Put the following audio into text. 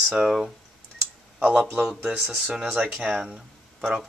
So I'll upload this as soon as I can, but I'll